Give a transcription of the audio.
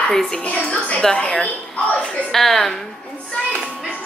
Crazy. The hair.